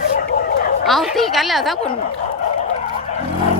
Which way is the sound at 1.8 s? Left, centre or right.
Centre.